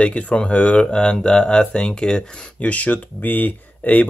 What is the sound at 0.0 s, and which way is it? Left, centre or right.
Speech, left.